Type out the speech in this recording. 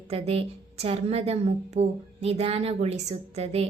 ಚರ್ಮದ ಮುಪ್ಪು ನಿಧಾನಗೊಳಿಸುತ್ತದೆ.